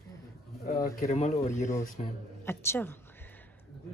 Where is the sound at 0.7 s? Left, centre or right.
Left.